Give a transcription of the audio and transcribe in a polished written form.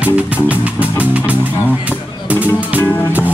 (no speech)